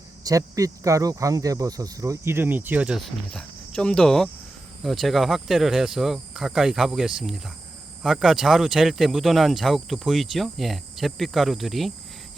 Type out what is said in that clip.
잿빛가루 광대버섯으로 이름이 지어졌습니다. 좀 더 제가 확대를 해서 가까이 가보겠습니다. 아까 자루 잴 때 묻어난 자국도 보이죠? 예, 잿빛가루들이.